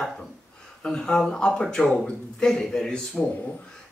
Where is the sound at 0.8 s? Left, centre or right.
Centre.